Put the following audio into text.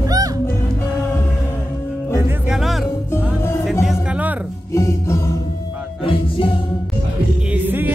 ¿Sentís calor? ¿Sentís calor? Y sigue.